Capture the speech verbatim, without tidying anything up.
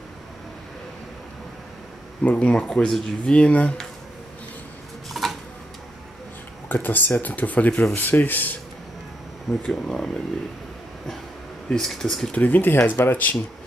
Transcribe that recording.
Alguma coisa divina. O catasetum que eu falei pra vocês. Como é que é o nome ali? Isso que tá escrito ali, vinte reais, baratinho.